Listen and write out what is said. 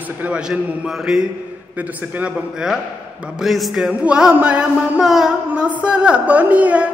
Tosepela ba jeune mon mari nde tosepela babriske mvwama ya mama nasala boni ye.